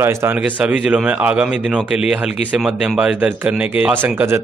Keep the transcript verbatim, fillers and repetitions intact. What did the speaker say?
राजस्थान के सभी जिलों में आगामी दिनों के लिए हल्की से मध्यम बारिश दर्ज करने की आशंका।